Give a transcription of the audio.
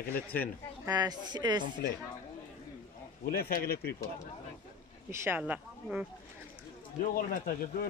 Le train complet. Vous voulez faire le prix pour vous? إن شاء الله. Deux messages, deux.